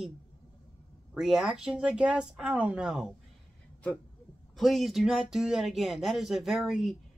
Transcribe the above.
reactions, I guess? I don't know. But please do not do that again. That is a very